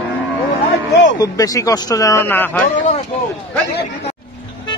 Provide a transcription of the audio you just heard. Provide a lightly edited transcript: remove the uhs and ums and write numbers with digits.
খুব বেশি কষ্ট যেন না হয়।